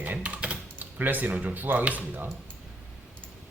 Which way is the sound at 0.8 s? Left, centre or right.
Right.